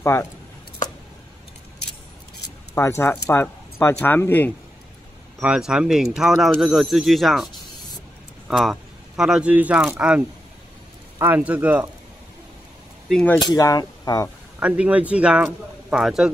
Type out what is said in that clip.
把产品套到这个治具上，啊，套到治具上，按这个定位气缸，好，按定位气缸把这。